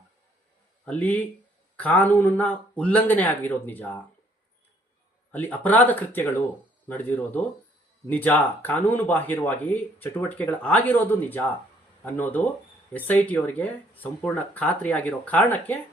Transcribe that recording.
ಅಲ್ಲಿ ಕಾನೂನನ್ನ ಉಲ್ಲಂಘನೆ ಆಗಿರೋದು ನಿಜ, ಅಲ್ಲಿ ಅಪರಾಧ ಕೃತ್ಯಗಳು ನಡೆದಿರೋದು ನಿಜ, ಕಾನೂನು ಬಾಹಿರವಾಗಿ ಚಟುವಟಿಕೆಗಳು ಆಗಿರೋದು ನಿಜ ಅನ್ನೋದು SIT ಅವರಿಗೆ ಸಂಪೂರ್ಣ ಖಾತ್ರಿಯಾಗಿರೋ ಕಾರಣಕ್ಕೆ.